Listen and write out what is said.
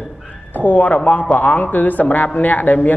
ធម៌របស់ព្រះអង្គគឺសម្រាប់អ្នកដែលមាន